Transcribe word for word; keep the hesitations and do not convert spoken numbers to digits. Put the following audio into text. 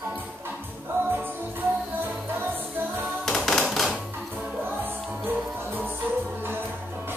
Noches en la playa,